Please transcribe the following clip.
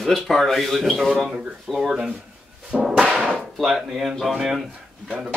This part I usually just throw it on the floor and flatten the ends on end, bend them.